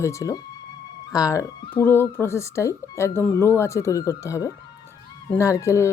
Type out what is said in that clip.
হয়েছিল। আর পুরো প্রসেসটাই একদম লো আঁচে তৈরি করতে হবে। নারকেল।